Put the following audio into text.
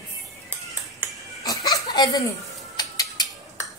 ऐसे नहीं।